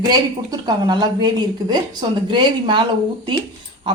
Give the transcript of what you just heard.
Gravy கொடுத்துருக்காங்க, நல்லா gravy இருக்குது. ஸோ அந்த கிரேவி மேலே ஊற்றி.